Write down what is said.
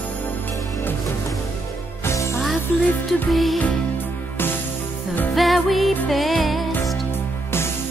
I've lived to be the very best.